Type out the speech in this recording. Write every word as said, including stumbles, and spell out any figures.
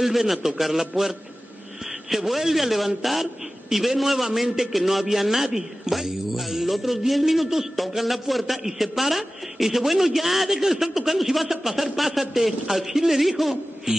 Vuelven a tocar la puerta. Se vuelve a levantar y ve nuevamente que no había nadie. Bueno, Ay, güey. A los otros diez minutos tocan la puerta y se para y dice, bueno, ya, deja de estar tocando, si vas a pasar, pásate. Así le dijo.